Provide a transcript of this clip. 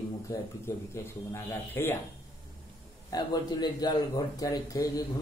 মুখে ফিকে ফিকে শুকনা গা খেয়া বোতলের জল ঘর চারে খেয়ে গিয়ে।